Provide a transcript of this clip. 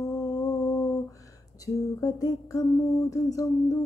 주가 택한 모든 성도.